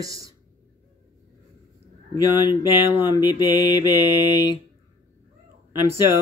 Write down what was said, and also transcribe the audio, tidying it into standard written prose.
Don't bail on me, baby. I'm so